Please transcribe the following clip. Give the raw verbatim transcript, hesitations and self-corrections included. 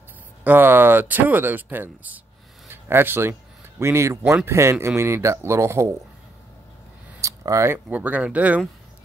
Uh, two of those pins. Actually, we need one pin and we need that little hole. Alright, what we're gonna do